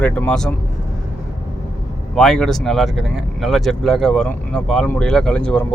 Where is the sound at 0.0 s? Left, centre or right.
Centre.